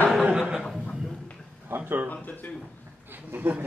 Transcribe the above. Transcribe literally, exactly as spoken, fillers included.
Hunter. Hunter two.